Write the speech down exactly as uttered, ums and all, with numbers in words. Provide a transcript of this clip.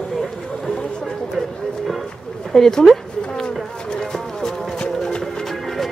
Elle est tombée?